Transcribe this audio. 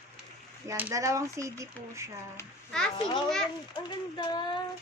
Yan, dalawang CD po siya. Ah, sige nga. Ang ganda.